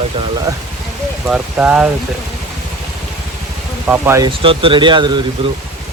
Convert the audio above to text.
ಮಾಡೋಕ್ಕಾಗಲ್ಲ, ಬರ್ತಾ ಇರುತ್ತೆ. ಪಾಪ ಎಷ್ಟೊತ್ತು ರೆಡಿ ಆದ್ರು ಇವರಿಬ್ರು.